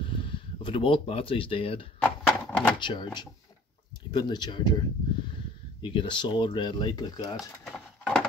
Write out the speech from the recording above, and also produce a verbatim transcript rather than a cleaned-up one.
If the DeWalt battery's dead, no charge. You put in the charger, you get a solid red light like that.